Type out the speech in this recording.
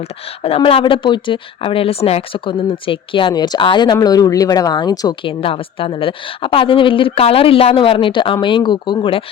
അപ്പോൾ നമ്മൾ അവിടെ പോയിട്ട് അവിടെയുള്ള സ്നാക്സൊക്കെ ഒന്ന് ചെക്ക് ചെയ്യാമെന്ന് വിചാരിച്ചു. ആദ്യം നമ്മൾ ഒരു ഉള്ളി ഇവിടെ വാങ്ങിച്ച് നോക്കി എന്താ അവസ്ഥ എന്നുള്ളത്. അപ്പോൾ അതിന് വലിയൊരു കളറില്ല എന്ന് പറഞ്ഞിട്ട് അമ്മയും കുക്കും കൂടെ.